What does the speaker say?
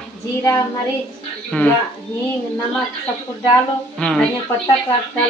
जीरा, मरीच, हींग, नमक सब कुछ डालो, धनिया पत्ता काट।